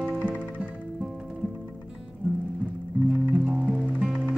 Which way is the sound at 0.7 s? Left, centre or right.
Centre.